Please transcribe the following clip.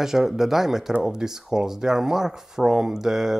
Measure the diameter of these holes. They are marked from the